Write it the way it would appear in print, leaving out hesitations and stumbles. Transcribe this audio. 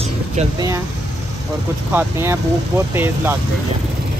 चलते हैं और कुछ खाते हैं, भूख बहुत तेज़ लग गई है।